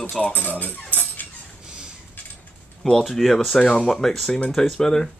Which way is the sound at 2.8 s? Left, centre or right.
Centre.